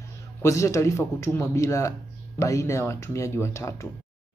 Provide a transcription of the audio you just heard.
Kuwezesha taarifa kutumwa bila baina ya watumiaji watatu.